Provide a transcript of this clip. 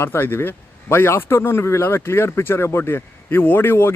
ಮಾಡ್ತಾ ಇದ್ದೀವಿ. By afternoon we will have a clear picture about ಈ ಓಡಿ ಹೋಗಿ.